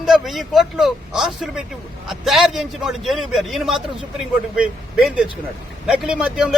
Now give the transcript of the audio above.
1000 కోట్లు ఆస్తులు పెట్టి తయారు చేయించిన వాళ్ళు జైలుకి పోయారు. ఈయన మాత్రం సుప్రీంకోర్టుకు పోయి బెయిల్ తెచ్చుకున్నాడు. నకిలీ మద్యంలో.